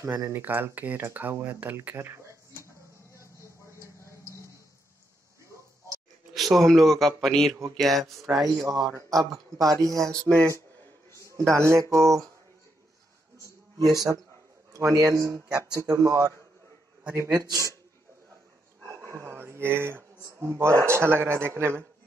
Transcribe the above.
मैंने निकाल के रखा हुआ है तल कर। हम लोगों का पनीर हो गया है फ्राई और अब बारी है उसमें डालने को ये सब ऑनियन, कैप्सिकम और हरी मिर्च। और ये बहुत अच्छा लग रहा है देखने में।